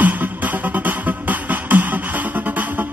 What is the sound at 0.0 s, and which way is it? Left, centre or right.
Music, right.